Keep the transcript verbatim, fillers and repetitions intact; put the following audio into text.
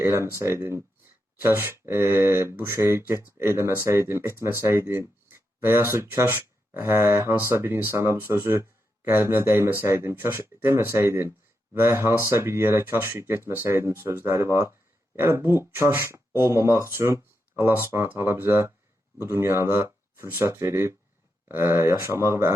Eləməsəydim, kaş e, bu şeyi get eləməsəydim, etməsəydim və ya kaş hə, hansısa bir insana bu sözü qəlbinə dəyməsəydim, kaş deməsəydim və hansısa bir yerə kaş ki getməsəydim sözləri var. Yəni bu kaş olmamaq üçün Allah Subhanahu taala bizə bu dünyada fürsət verib e, yaşamaq və.